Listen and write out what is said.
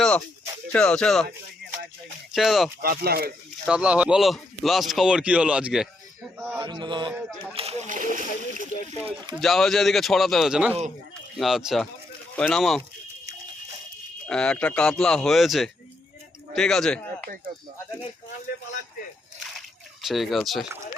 দাও, ছেড়ে দাও, ছেড়ে দাও, ছেড়ে দাও। কাতলা হয়েছে। কাতলা। বলো, লাস্ট খবর কি হলো আজকে? যা হয়েছে এদিকে ছড়াতে হয়েছে না? আচ্ছা, ওই নামাও। একটা কাতলা হয়েছে, ঠিক আছে, ঠিক আছে।